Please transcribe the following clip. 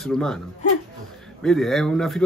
Essere umano. Vedi, è una filosofia.